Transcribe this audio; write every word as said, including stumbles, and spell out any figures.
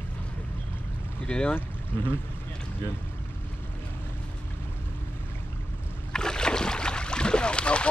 You good, Eli? Mm-hmm. Good. No, no.